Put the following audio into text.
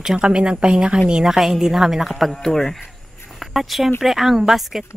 Diyan kami nagpahinga kanina kaya hindi na kami nakapag-tour. At syempre ang basket.